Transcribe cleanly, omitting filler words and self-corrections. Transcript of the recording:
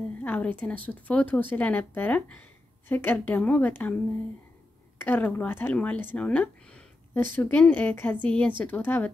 አብረው የተነሱት ፎቶ ስለነበረ ፍቅር ደግሞ በጣም ቅር ብሏታል ማለት ነው። እና እሱ ግን ከዚህ ይህን ስጦታ።